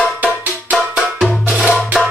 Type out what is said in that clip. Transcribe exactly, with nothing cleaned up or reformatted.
(no speech)